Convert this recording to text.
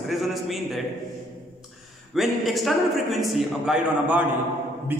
Resonance means that when external frequency applied on a body.